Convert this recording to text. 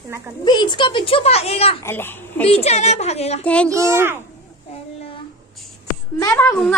बीच का पीछे भागेगा, बेचारा भागेगा। Thank you. मैं भागूंगा।